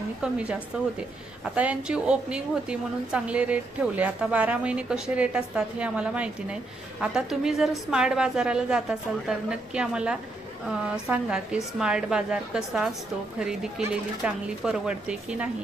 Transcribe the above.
कमी जास्त होते. आता यांची ओपनिंग होती म्हणून चांगले रेट ठेवले. आता 12 महिने कसे रेट असतात हे आम्हाला माहिती नाही. आता तुम्ही जर स्मार्ट बाजाराला जात असाल तर नक्की आम्हाला सांगा की स्मार्ट बाजार कसा असतो, खरेदी केलेली चांगली परवडते की नाही.